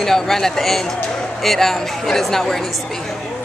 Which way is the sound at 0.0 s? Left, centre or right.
Centre.